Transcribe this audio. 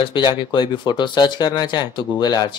पे जाके कोई भी फोटो सर्च करना चाहें तो गूगल आर्ची।